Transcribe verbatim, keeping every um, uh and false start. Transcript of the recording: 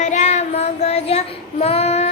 મગજ. મ.